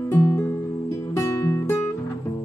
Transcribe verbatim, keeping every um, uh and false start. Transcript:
(no speech)